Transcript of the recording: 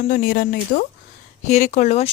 ನೀರನ್ನು ಇದು ಹೀರಿಕೊಳ್ಳುವ.